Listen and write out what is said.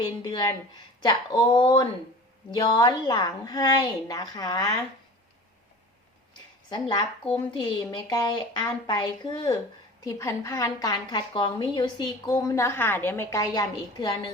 เป็นเดือนจะโอนย้อนหลังให้นะคะ สำหรับกลุ่มที่แม่ไก่อ่านไปคือที่ผ่านการคัดกรองมีอยู่4กลุ่มนะคะเดี๋ยวแม่ไก่ย้ำอีกเทื่อนึง